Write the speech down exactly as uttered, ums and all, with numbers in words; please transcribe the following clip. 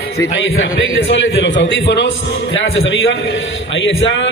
Sí, ahí está, veinte soles de los audífonos. Gracias, amiga. Ahí está.